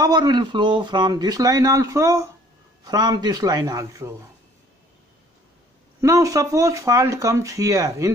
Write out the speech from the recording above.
Power will flow from this line also, from this line also. Now suppose fault comes here in